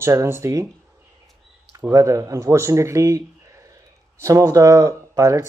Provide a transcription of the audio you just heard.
Challenge the weather. Unfortunately, some of the pilots